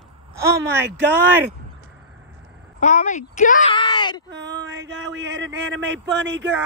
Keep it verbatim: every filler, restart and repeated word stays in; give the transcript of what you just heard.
Oh my god! Oh my god! Oh my god, we had an anime bunny girl!